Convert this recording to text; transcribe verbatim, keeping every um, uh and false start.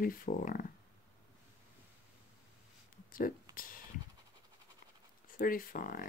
thirty-four. That's it. thirty-five.